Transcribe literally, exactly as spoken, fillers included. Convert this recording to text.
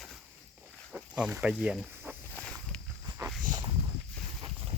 อ่อมปลาเยียน